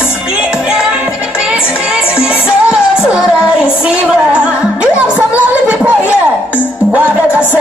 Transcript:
Say no to the receiver. You have some lovely people here.